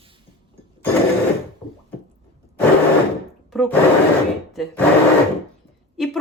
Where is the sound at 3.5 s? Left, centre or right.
Centre.